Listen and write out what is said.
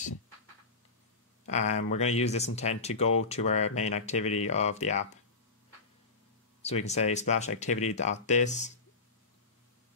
And we're going to use this intent to go to our main activity of the app. So we can say splash activity dot this.